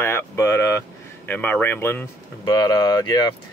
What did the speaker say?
But and my rambling, but yeah.